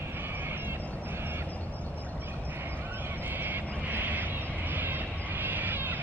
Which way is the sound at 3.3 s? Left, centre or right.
Right.